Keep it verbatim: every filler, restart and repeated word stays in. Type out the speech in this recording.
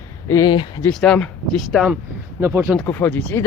I gdzieś tam, gdzieś tam na początku wchodzić. Idę.